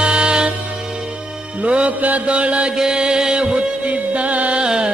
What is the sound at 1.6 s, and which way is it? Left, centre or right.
Music, right.